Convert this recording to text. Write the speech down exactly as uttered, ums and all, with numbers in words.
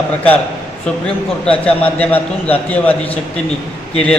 प्रकार सुप्रीम कोर्टाच्या माध्यमातून जातीयवादी शक्तींनी केलेला.